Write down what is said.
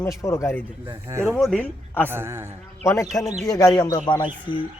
মাস পরও গাড়ি দেয়, এরকমও ঢিল আছে। অনেকখানে দিয়ে গাড়ি আমরা বানাইছি।